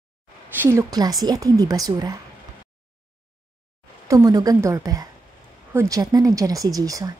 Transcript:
She looked classy at hindi basura. Tumunog ang doorbell. Hudyat na nandyan na si Jason.